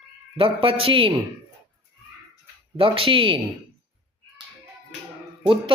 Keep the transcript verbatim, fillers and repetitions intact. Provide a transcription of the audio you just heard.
दक पश्चिम, दक्षिण, उत्तर.